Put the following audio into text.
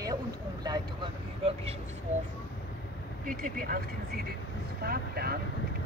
Und Umleitungen über Bischofshofen. Bitte beachten Sie den Busfahrplan und